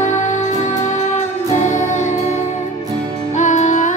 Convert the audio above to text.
Amen.